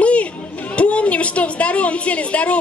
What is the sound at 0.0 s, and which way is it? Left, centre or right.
Music, left.